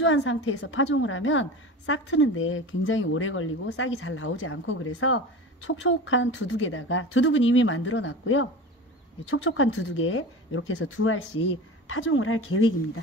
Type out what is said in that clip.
건조한 상태에서 파종을 하면 싹 트는데 굉장히 오래 걸리고 싹이 잘 나오지 않고, 그래서 촉촉한 두둑에다가, 두둑은 이미 만들어 놨고요. 촉촉한 두둑에 이렇게 해서 두 알씩 파종을 할 계획입니다.